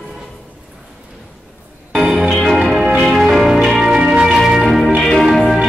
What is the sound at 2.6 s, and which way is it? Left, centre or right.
Music, centre.